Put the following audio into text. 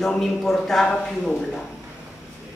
Non mi importava più nulla.